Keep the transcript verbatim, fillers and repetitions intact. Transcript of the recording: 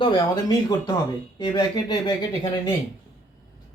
হবে? আমাদের মিল করতে হবে। এ ব্র্যাকেট, এ ব্র্যাকেট এখানে নেই।